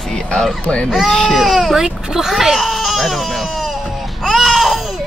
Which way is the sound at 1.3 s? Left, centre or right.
Centre.